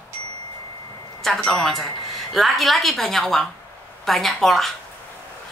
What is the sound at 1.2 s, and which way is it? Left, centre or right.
A woman's voice, centre.